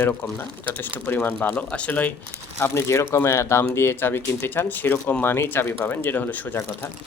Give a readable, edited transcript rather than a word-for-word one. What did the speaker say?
এরকম না, যথেষ্ট পরিমাণ ভালো। আসলে আপনি যেরকম দাম দিয়ে চাবি কিনতে চান সেরকম মানেই চাবি পাবেন, যেটা হলো সোজা কথা।